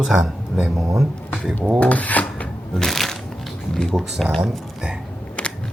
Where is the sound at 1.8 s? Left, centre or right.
Left.